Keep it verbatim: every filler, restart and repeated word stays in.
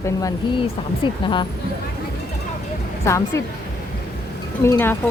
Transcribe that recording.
เป็นวันที่ สามสิบ นะคะ สามสิบ มีนาคม.